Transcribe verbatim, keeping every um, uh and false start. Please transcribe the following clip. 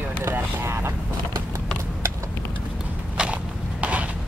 Doing to that Adam?